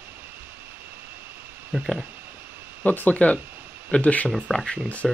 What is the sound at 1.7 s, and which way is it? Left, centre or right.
Speech, right.